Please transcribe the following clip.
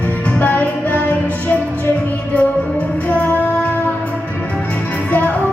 Bye, bye, szepcze mi do ucha. Za.